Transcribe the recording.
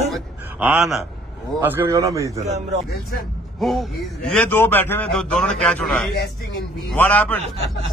हाँ ना, असगर कहो ना मेरी तरफ। ये दो बैठे हुए, दोनों ने कैच उठाया। What happened?